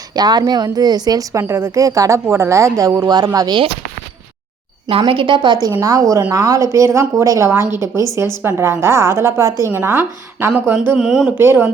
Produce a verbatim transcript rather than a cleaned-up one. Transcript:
யாருமே வந்து சேல்ஸ் பண்ணுறதுக்கு கடை போடலை இந்த ஒரு வாரமாகவே. நம்மக்கிட்ட பார்த்தீங்கன்னா ஒரு நாலு பேர் தான் கூடைகளை வாங்கிட்டு போய் சேல்ஸ் பண்ணுறாங்க. அதில் பார்த்தீங்கன்னா நமக்கு வந்து மூணு பேர் வந்து.